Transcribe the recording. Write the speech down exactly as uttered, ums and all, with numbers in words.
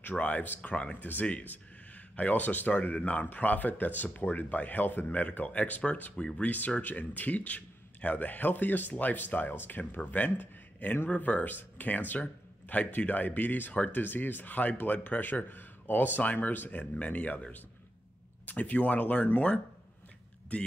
Drives chronic disease. I also started a nonprofit that's supported by health and medical experts. We research and teach how the healthiest lifestyles can prevent and reverse cancer, type two diabetes, heart disease, high blood pressure, Alzheimer's, and many others. If you want to learn more, D